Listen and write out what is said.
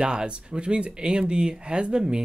Which means AMD has the means.